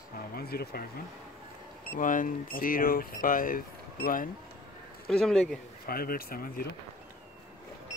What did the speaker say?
हाँ, 1051। 1051। Prism लेके। 5870।